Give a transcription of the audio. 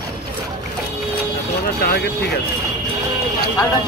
তোমাদের টার্গেট ঠিক আছে।